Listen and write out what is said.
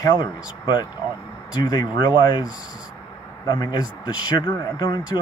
Calories, but do they realize, I mean, is the sugar going to